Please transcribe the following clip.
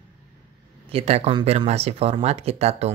Kita konfirmasi format, kita tunggu.